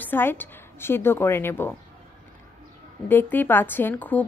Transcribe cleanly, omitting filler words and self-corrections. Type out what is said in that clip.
Side সিদ্ধ করে নেব। দেখতেই পাচ্ছেন খুব